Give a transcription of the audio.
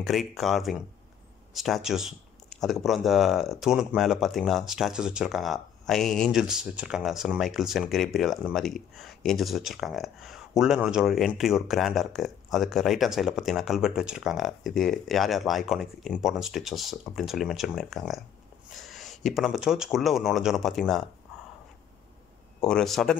Great carving statues. அதுக்கப்புறம் அந்த தூணுக்கு மேலே பார்த்தீங்கன்னா ஸ்டாச்சூஸ் வச்சுருக்காங்க, ஏஞ்சல்ஸ் வச்சுருக்காங்க. Send Michael, send Gabriel அந்த மாதிரி ஏஞ்சல்ஸ் வச்சுருக்காங்க. உள்ளே நுழைஞ்ச ஒரு என்ட்ரி ஒரு கிராண்டாக இருக்குது. அதுக்கு ரைட் ஹேண்ட் சைடில் பார்த்தீங்கன்னா கல்வெட்டு வச்சுருக்காங்க. இது யார் யாரெல்லாம் iconic important stitches அப்படின்னு சொல்லி மென்ஷன் பண்ணியிருக்காங்க. இப்போ நம்ம சர்ச்சுக்குள்ளே ஒரு நுழைஞ்சோன்னு பார்த்தீங்கன்னா ஒரு சடன்.